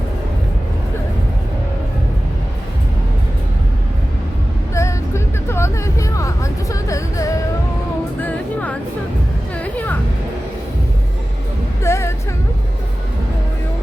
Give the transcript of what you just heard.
네, 그러니까 저한테 힘 안 주셔도 되는데요. 네, 힘 안 주셔도, 네, 힘 안. 네, 제가.